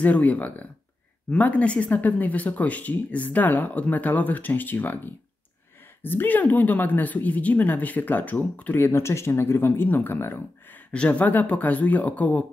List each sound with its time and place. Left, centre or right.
0.0 s speech: left
10.9 s speech: centre